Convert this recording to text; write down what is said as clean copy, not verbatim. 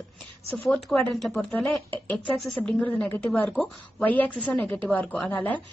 So fourth குவாட்ரண்ட்ல பொறுத்தவரை X axis அப்படிங்கிறது நெகட்டிவா இருக்கும், ஒய் ஆக்சிஸும் நெகட்டிவா இருக்கும். அதனால